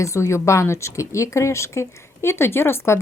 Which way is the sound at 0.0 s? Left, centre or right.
Left.